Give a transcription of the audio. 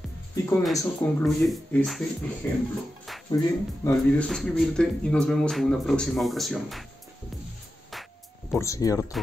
Y con eso concluye este ejemplo. Muy bien, no olvides suscribirte y nos vemos en una próxima ocasión. Por cierto,